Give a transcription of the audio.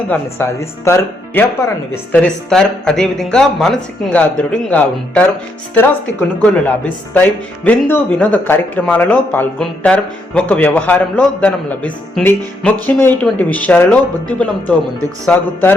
దాన్ని సాధిస్తారు. వ్యాపారాన్ని విస్తరిస్తారు. అదేవిధంగా మానసికంగా దృఢంగా ఉంటారు. స్థిరాస్తి కొనుగోలు లాభిస్తాయి. విందు వినోద కార్యక్రమాలలో పాల్గొంటారు. ఒక వ్యవహారంలో ధనం లభిస్తుంది. ముఖ్యమైనటువంటి విషయాలలో బుద్ధిబలంతో ముందుకు సాగుతారు.